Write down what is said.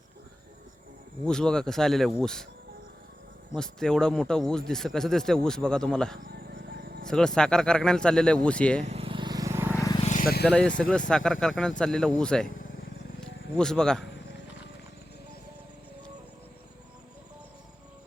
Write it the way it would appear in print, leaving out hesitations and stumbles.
ऊस बघा कसं आलेलं आहे ऊस, मस्त एवढा मोठा ऊस दिसतं. कसं दिसतंय ऊस बघा तुम्हाला. सगळं साखर कारखान्याला चाललेलं आहे ऊस हे. सध्याला हे सगळं साखर कारखान्याला चाललेलं ऊस आहे. ऊस बघा.